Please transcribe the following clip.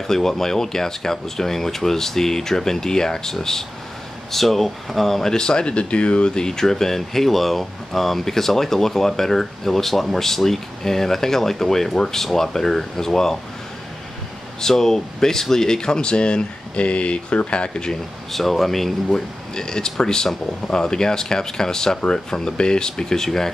What my old gas cap was doing, which was the driven D-axis. So I decided to do the driven halo because I like the look a lot better. It looks a lot more sleek, and I think I like the way it works a lot better as well. So basically it comes in a clear packaging. So I mean, it's pretty simple. The gas cap's kind of separate from the base because you can